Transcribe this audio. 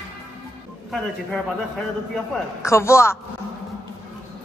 看这几天把这孩子都憋坏了。可不。